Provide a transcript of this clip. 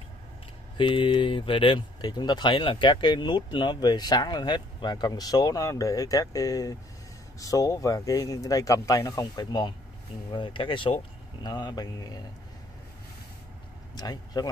Khi về đêm thì chúng ta thấy là các cái nút nó về sáng lên hết và cần số nó để các cái số và cái tay cầm tay nó không phải mòn về các cái số nó bằng đấy, rất là.